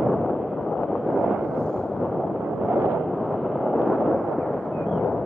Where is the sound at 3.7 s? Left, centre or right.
Centre.